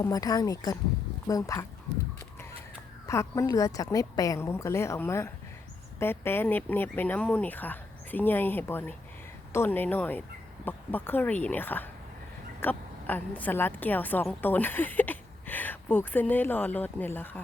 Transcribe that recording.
มาทางนี้กันเบิ่งผัก ผักมันเหลือจากในแปลงผมก็เลยเอามา แปะๆเหน็บๆไปนำหมู่นี่ค่ะสิใหญ่ให้บ่นี่ ต้นน้อยๆบักบรอกโคลีเนี่ยค่ะ กับอันสลัดแก้วสองต้น ปลูกใส่ในล้อรถนี่แหละค่ะ